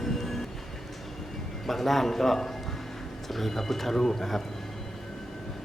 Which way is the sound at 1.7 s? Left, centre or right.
Centre.